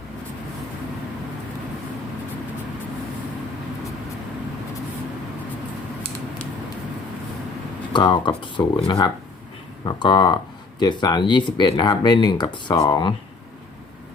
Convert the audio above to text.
9กับ0นะครับ แล้วก็7 3 21นะครับ ได้1กับ2